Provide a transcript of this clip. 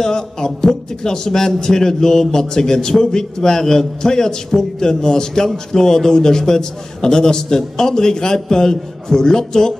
Am Punkteklassement, hien huet elo mat sengen zwou Victoiren 40 Punkten an ass ganz kloer do un der Spëtzt, an dat ass den André Greipel vu Lotto.